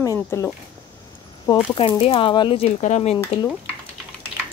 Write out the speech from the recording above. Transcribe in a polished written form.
మెంతులు. పోపుకండి ఆవాలు, జీలకర్ర, మెంతులు.